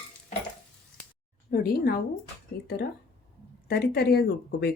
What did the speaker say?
ನೋಡಿ, ನಾವು ಈ ಥರ ತರಿ ತರಿಯಾಗಿ ರುಬ್ಕೋಬೇಕು.